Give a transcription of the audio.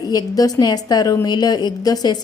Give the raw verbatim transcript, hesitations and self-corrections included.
Egg దోశని వేస్తారు. మీలో ఎగ్ దోశ.